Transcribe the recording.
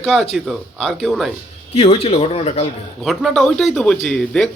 একা আছি তো, আর কেউ নাই। কি হয়েছিল ঘটনাটা কালকে? ঘটনাটা ওইটাই তো বলছি, দেখ।